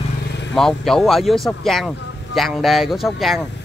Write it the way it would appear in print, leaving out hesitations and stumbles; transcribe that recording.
Một chủ ở dưới Sóc Trăng, Trần Đề của Sóc Trăng.